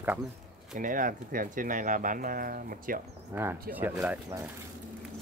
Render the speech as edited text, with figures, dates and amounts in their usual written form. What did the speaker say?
Cắm này. Cái đấy là thường trên này là bán 1 triệu. À, triệu rồi đấy. Vâng.